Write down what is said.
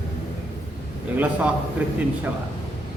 এগুলো সব কৃত্রিম সেবা।